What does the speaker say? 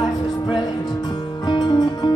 Life is brilliant.